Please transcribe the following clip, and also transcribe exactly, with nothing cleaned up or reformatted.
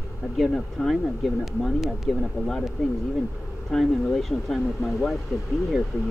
I've given up time, I've given up money, I've given up a lot of things, even time and relational time with my wife to be here for you.